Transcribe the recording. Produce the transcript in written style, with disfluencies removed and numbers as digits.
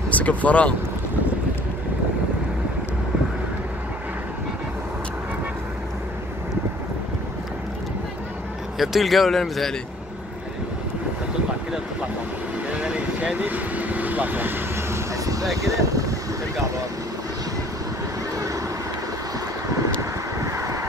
امسك الفرامل. هي بتيجي الجو اللي أنا متهيألي. بتطلع كده، بتطلع فوق كده، أنا شادد بتطلع فوق، هسيب بقى كده ترجع لورا.